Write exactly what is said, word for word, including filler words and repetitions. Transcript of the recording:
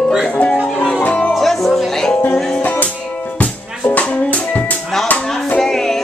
Just play. No, not fast.